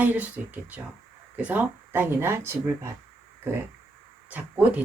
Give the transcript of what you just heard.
수도 있겠죠. 그래서 땅이나 집을 잡고.